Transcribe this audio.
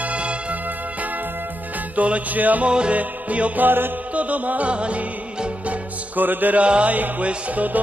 Dolce amore, io parto domani, scorderai questo.